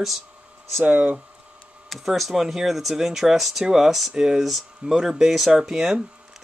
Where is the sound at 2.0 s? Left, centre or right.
Centre.